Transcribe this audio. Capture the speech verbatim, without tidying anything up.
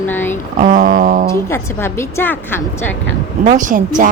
নাই। ও। ঠিক আছে ভাবি, চা খান, চা খান। বসেন, চা।